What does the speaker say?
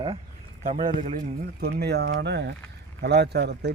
தமிழர்களின் தொன்மையான கலாச்சாரத்தை.